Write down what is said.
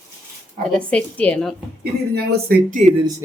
നല്ല സെറ്റ് ചെയ്യണം. ഇനി ഇത് ഞങ്ങൾ സെറ്റ് ചെയ്തതിന്.